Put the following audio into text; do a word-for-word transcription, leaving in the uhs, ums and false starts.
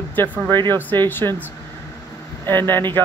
Different radio stations, and then he got.